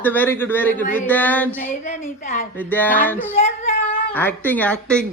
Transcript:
Very good, very good. Vidyansh, Vidyansh, acting, acting.